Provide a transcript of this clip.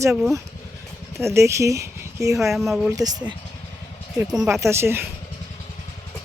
যাব, তা দেখি কি হয়। আম্মা বলতেছে এরকম বাতাসে।